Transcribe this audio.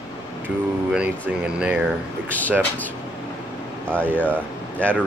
Do anything in there except I add a